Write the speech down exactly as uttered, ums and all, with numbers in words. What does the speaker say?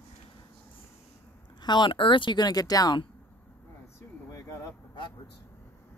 How on earth are you gonna get down? I assume the way I got up, but backwards.